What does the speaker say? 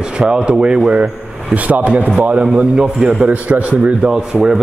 Try out the way where you're stopping at the bottom. Let me know if you get a better stretch in the rear delts or whatever.